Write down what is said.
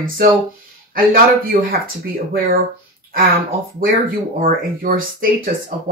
So a lot of you have to be aware of where you are and your status of